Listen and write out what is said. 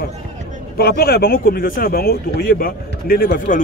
Par rapport ya bango, communication na bango, tokoyeba ndenge bafi.